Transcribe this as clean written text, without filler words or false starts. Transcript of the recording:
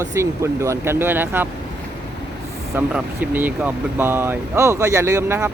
ซิ่งปุ่นด่วนกันด้วยนะครับ สำหรับคลิปนี้ก็บ๊ายบายโอ้ก็อย่าลืมนะครับ